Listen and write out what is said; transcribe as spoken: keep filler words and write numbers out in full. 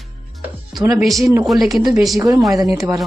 তোমরা বেশি করলে কিন্তু বেশি করে ময়দা নিতে পারো।